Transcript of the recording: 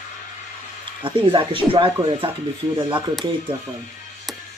I think he's like a striker or an attacking midfielder. La Croqueta, fam.